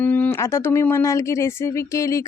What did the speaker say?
आता तुम्ही म्हणाल की रेसिपी केली.